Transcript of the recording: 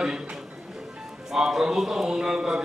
మా ప్రభుత్వం ఉన్నంత.